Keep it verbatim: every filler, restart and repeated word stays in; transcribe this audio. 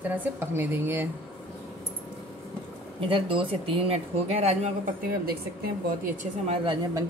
तरह से पकने देंगे। इधर दो से तीन मिनट हो गए राजमा को पकते हुए। आप देख सकते हैं बहुत ही अच्छे से हमारा राजमा बन।